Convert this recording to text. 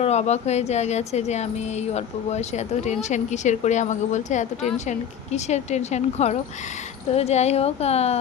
অবাক হয়ে যা গেছে যে আমি এই অল্প বয়সে এত টেনশন কিসের করি। আমাকে বলছে এত টেনশন কিসের টেনশন করো। তো যাই হোক।